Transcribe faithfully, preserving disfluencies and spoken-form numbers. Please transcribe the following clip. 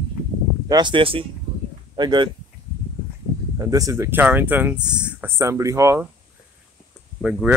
Yeah, Stacy. I good. And this is the Carrington's Assembly Hall. McGreer.